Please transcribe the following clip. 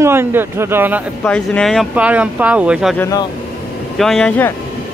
欢迎的车站呢，110年8.85的小钱哦，中央沿线。